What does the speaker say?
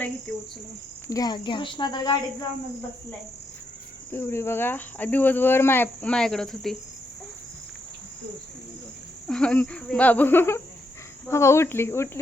किती उचलून. घ्या घ्या. कृष्णा तर गाडीत जाऊनच बसलाय. पिवळी बघा, दिवसभर मायाकडच होती. बाबू हो का, उठली उठली.